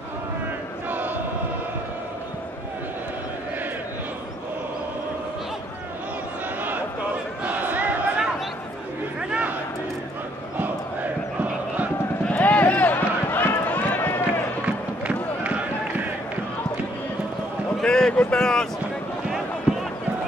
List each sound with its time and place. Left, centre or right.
0.8 s chant: right
7.4 s crowd: right
10.6 s crowd: right
12.3 s run: left
12.9 s run: left
15.4 s a sound: right
17.8 s a sound: centre